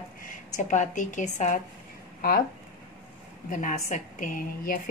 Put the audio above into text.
चपाती के साथ आप बना सकते हैं या फिर।